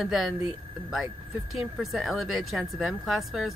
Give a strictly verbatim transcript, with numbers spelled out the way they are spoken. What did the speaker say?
And then the like fifteen percent elevated chance of M-class flares.